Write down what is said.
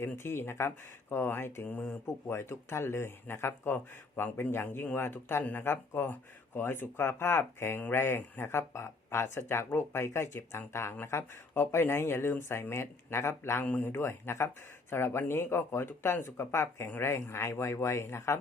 ต็มที่นะครับ ก็ให้ถึงมือผู้ป่วยทุกท่านเลยนะครับ ก็หวังเป็นอย่างยิ่งว่าทุกท่านนะครับ ก็ขอให้สุขภาพแข็งแรงนะครับปราศจากโรคภัยไข้เจ็บต่างๆนะครับ ออกไปไหนอย่าลืมใส่แมสนะครับล้างมือด้วยนะครับสำหรับวันนี้ก็ขอให้ทุกท่านสุขภาพแข็งแรงหายไวๆนะครับ